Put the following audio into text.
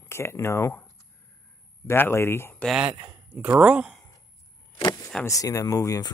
Cat, no. Bat Lady. Bat Girl? Haven't seen that movie in